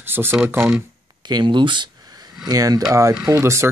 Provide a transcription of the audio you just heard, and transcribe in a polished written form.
So silicone came loose, and I pulled the